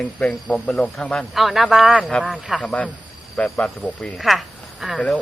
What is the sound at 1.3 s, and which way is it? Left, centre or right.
Speech, centre.